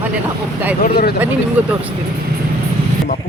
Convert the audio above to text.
ಮನೆಲ್ಲ ಹೋಗ್ತಾ ಇದ್ದೀವಿ. ಬನ್ನಿ, ನಿಮಗೂ ತೋರಿಸ್ತೀನಿ. ನಿಮ್ಮ.